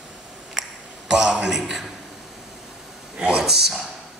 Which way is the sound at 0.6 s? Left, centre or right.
Centre.